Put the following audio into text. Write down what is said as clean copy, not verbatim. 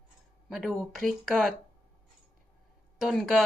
มาดูพริกก็ ต้นก็